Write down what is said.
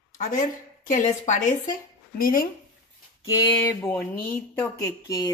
A ver, ¿qué les parece? Miren, qué bonito que quedó.